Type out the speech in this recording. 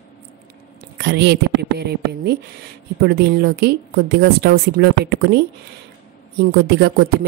Curry అయితే prepare అయిపోయింది. ఇప్పుడు దీనిలోకి కొద్దిగా స్టవ్ సిమ్లో పెట్టుకుని ఇంకొద్దిగా కొత్తిమీర.